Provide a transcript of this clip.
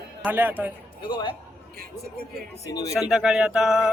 झालं आता संध्याकाळी आता.